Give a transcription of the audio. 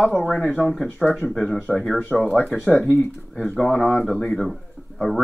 Ran his own construction business, I hear. So, like I said, he has gone on to lead a